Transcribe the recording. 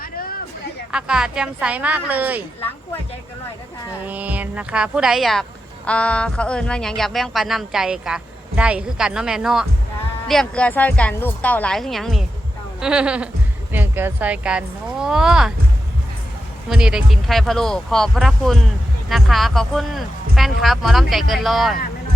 อากาศแจ่มใสมากเลย หลังขั้วใจกระลอยนะคะ นี่นะคะ ผู้ใดอยากเขาเอิญว่าอย่างอยากแบ่งปันน้ำใจกะได้คือกันเนาะแม่เนาะ เลี้ยงเกลือซอยกันลูกเต้าหลายคือหยังนี่ เลี้ยงเกลือซอยกัน โอ้มื้อนี้ได้กินไข่พะโล้ขอบพระคุณนะคะ ขอบคุณแฟนคลับหมอลำใจเกินร้อย